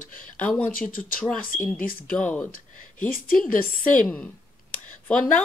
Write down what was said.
I want you to trust in this God. He's still the same. For now.